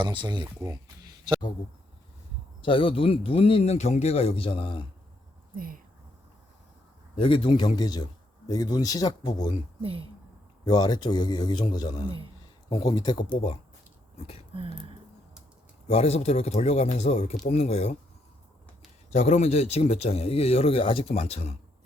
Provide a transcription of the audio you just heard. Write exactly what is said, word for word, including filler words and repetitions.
가능성이 있고. 자, 하고. 자, 요 눈, 눈 있는 경계가 여기잖아. 네. 여기 눈 경계죠. 여기 눈 시작 부분. 네. 요 아래쪽 여기 여기 정도잖아. 네. 그럼 그 밑에 거 뽑아. 이렇게. 아. 요 아래서부터 이렇게 돌려가면서 이렇게 뽑는 거예요. 자, 그러면 이제 지금 몇 장이야? 이게 여러 개 아직도 많잖아.